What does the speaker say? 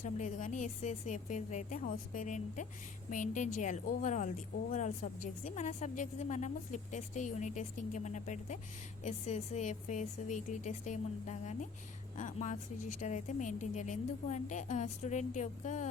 లేదు, కానీ SS, FS అయితే house parent maintain చేయాలి. ఓవరాల్ సబ్జెక్ట్స్ది. మన సబ్జెక్ట్స్ది మనము slip test, unit test ఇంకేమైనా పెడితే SS, FS, weekly test ఏమున్నా కానీ మార్క్స్ రిజిస్టర్ అయితే మెయింటైన్ చేయాలి. ఎందుకు అంటే స్టూడెంట్ యొక్క